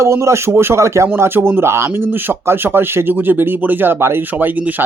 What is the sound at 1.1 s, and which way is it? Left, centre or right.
Speech, right.